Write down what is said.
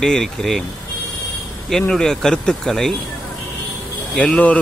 இருக்கிறேன். என்னுடைய கருத்துக்களை எல்லோரும்.